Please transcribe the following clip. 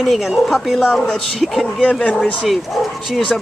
And puppy love that she can give and receive. She is a